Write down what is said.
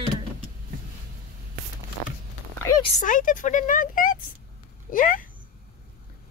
Are you excited for the nuggets? Yeah?